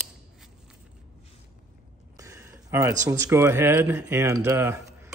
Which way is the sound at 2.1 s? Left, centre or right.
Centre.